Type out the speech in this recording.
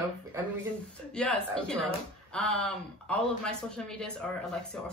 I mean, we can. Yeah, speaking of, all of my social medias are Alexia.